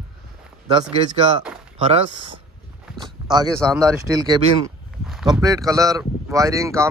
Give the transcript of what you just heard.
10 gauge का फर्श, आगे शानदार steel cabin, complete colour wiring काम।